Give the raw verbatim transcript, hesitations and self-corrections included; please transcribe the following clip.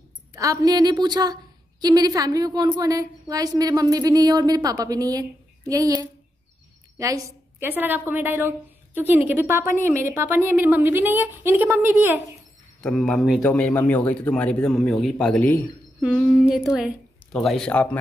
आपने ये नहीं पूछा कि मेरी फैमिली में कौन कौन है। गाइस मेरे मम्मी भी नहीं है और मेरे पापा भी नहीं है, यही है। गाइस कैसा लगा आपको मेरा डायलॉग? क्योंकि इनके भी पापा नहीं है, मेरे पापा नहीं है, मेरी मम्मी भी नहीं है, इनके मम्मी भी है। तो मम्मी तो मेरी मम्मी हो गई तो तुम्हारी भी तो मम्मी होगी पागली। हम्म ये तो है। तो गाइस आप।